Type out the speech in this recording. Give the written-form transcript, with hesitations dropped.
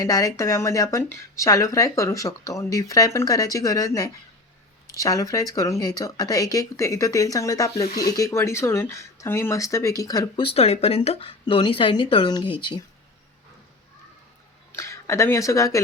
Direct तव्यामध्ये आपण shallow fry करू शकतो. डीप फ्राय पण करायची गरज नाही, शालो फ्रायच करून घ्यायचं. आता एक एक ते इथं तेल चांगलं तापलं की एक एक वडी सोडून चांगली मस्तपैकी खरपूस तळेपर्यंत दोन्ही साईडनी तळून घ्यायची. आता मी असं का केलं?